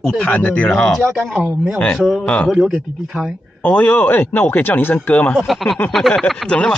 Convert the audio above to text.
有趁就对了哈。我家刚好没有车，我留给弟弟开。哦哟，哎，那我可以叫你一声哥吗？怎么那么？